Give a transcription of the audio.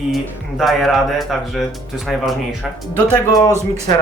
Daje radę, także to jest najważniejsze. Do tego z miksera.